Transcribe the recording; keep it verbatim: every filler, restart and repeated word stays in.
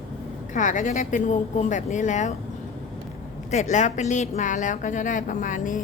ค่ะก็จะได้เป็นวงกลมแบบนี้แล้ว เสร็จแล้วไปรีดมาแล้วก็จะได้ประมาณนี้